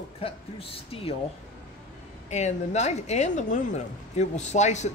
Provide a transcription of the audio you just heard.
Cut through steel and the knife and aluminum. It will slice it.